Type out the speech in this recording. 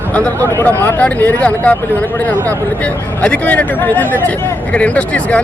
అందరితో కూడా మాట్లాడి నేరుగా అనకాపల్లి వెనకబడిన అనకాపల్లికి అధికమైనటువంటి నిధులు తెచ్చి ఇక్కడ ఇండస్ట్రీస్ కానీ.